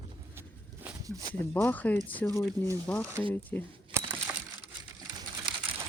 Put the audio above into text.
Всі бахають сьогодні, бахають. І.